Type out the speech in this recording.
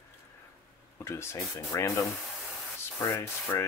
We'll do the same thing, random, spray, spray.